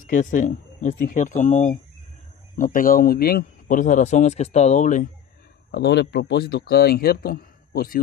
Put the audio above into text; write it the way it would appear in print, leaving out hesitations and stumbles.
Es que este injerto no ha pegado muy bien, por esa razón es que está a doble propósito cada injerto, por si.